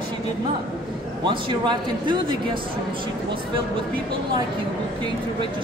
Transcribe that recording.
She did not. Once she arrived into the guest room, she was filled with people like you who came to register.